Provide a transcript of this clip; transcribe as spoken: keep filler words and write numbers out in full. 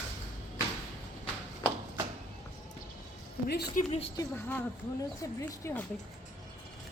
বৃষ্টি বৃষ্টি ভাব, মনে হচ্ছে বৃষ্টি হবে।